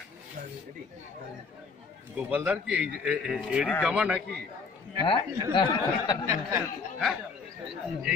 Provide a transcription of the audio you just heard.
গোপালদার কি এরই জামা নাকি? হ্যাঁ। হ্যাঁ।